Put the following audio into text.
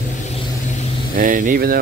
And even though